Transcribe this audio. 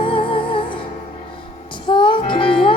To kim.